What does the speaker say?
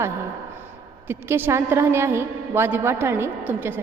आहे. तितके शांत राहणे आणि वादविवाद टाळणे तुमच्यासाठी.